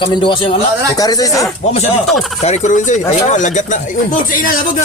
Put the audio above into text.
Kami duwa siyang anak. Kari soy soy. Wa man siya dito. Kari kuruin soy. Ayun na, lagat na. Ayun. Labog sa ina, labog.